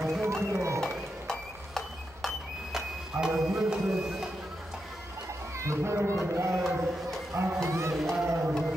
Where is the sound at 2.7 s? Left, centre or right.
Centre.